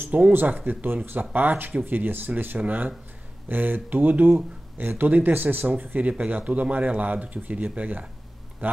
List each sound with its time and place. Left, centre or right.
0.1 s speech: right
0.7 s speech: right
6.0 s speech: right